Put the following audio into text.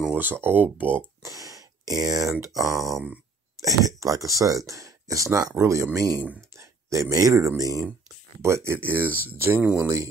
It's an old book, and like I said, it's not really a meme. They made it a meme, but it is genuinely.